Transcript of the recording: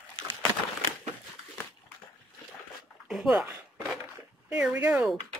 There we go.